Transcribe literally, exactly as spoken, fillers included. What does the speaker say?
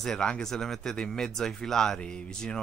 Sera, anche se le mettete in mezzo ai filari, vicino.